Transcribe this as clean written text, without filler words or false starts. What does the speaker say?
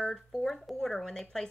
Third, fourth order when they place.